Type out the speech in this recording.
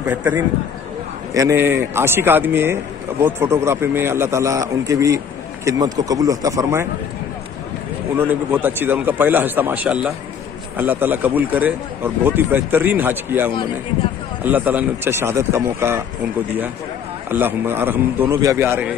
बेहतरीन यानी आशिक आदमी है, बहुत फोटोग्राफी में अल्लाह ताला उनके भी खिदमत को कबूल अता फरमाए। उन्होंने भी बहुत अच्छी तरह, उनका पहला हज था माशाअल्लाह, अल्लाह ताला कबूल करे और बहुत ही बेहतरीन हज किया उन्होंने। अल्लाह ताला ने अच्छा शहादत का मौका उनको दिया। अल्लाह। और हम दोनों भी अभी आ रहे हैं।